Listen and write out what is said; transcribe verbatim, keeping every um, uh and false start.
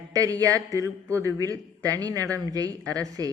நட்டறியா திருப்பொதுவில் தனிநடம்செய் அரசே.